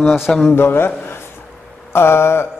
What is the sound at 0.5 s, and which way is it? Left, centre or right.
Mantra, left.